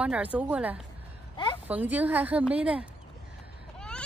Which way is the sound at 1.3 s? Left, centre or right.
Centre.